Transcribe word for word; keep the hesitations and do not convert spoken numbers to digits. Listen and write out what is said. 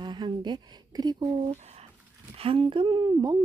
한 개, 그리고 황금.